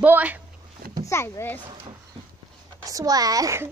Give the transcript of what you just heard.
Boy. Cyrus. Swag.